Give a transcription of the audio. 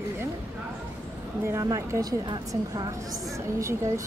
Eaten. And then I might go to the arts and crafts. I usually go